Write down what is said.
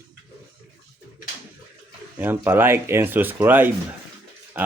Yan, pa-like and subscribe.